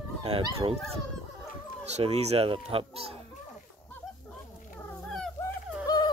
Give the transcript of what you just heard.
growth. So these are the pups.